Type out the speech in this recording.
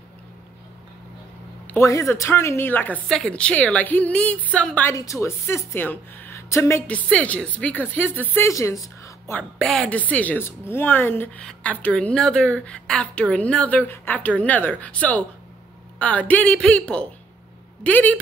Or his attorney need like a second chair. Like he needs somebody to assist him to make decisions, because his decisions are bad decisions. One after another, after another, after another. So, Diddy people,